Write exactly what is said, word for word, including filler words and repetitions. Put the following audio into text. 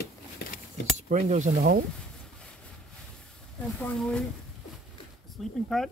The spring goes in the hole. And finally, a sleeping pad.